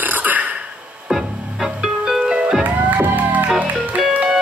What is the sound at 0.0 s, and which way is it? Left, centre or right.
Burping, right.